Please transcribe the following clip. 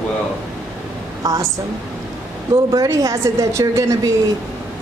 Well. Awesome. Little Birdie has it that you're going to be